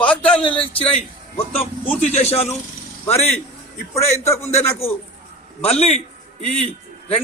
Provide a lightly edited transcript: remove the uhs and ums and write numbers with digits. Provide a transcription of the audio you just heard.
వాగ్దానాలు ఇచ్చినాయి మొత్తం పూర్తి చేశాను. మరి ఇప్పుడే ఇంతకుముందే నాకు మళ్ళీ ఈ